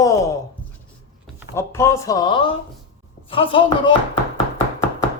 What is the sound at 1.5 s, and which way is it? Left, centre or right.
Speech, centre.